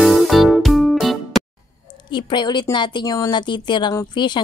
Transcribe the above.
I-fry ulit natin yung natitirang fish.